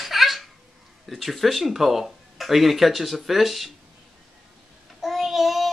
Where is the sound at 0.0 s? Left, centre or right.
Centre.